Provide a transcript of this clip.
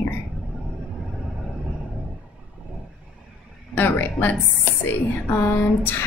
Here. All right, let's see.